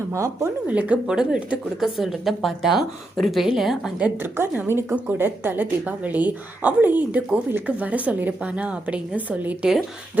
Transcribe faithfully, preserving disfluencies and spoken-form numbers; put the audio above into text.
பொண்ணுங்களுக்கு புடவை எடுத்து கொடுக்க சொல்கிறத பார்த்தா ஒருவேளை அந்த துர்கா நவீனுக்கும் கூட தலை தீபாவளி, அவளையும் இந்த கோவிலுக்கு வர சொல்லியிருப்பானா அப்படின்னு சொல்லிட்டு.